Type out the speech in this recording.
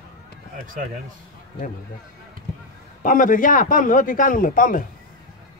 Εντάξει, θα κάνεις. Ναι, μωρέ. Πάμε, παιδιά, πάμε, ό,τι κάνουμε, πάμε.